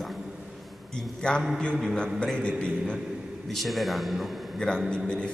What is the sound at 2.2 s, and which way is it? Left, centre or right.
Speech, centre.